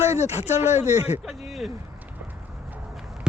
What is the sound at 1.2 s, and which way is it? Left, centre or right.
Speech, centre.